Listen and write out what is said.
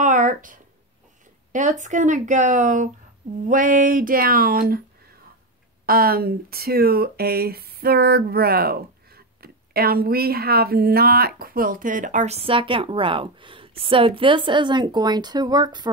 It's going to go way down to a third row, and we have not quilted our second row. So this isn't going to work for